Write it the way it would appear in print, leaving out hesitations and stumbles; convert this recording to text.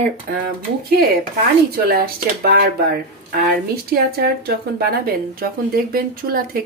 মুখে পানি চলে আসছে বারবার। আর মিষ্টি আচার যখন বানাবেন, যখন দেখবেন চুলা থেকে।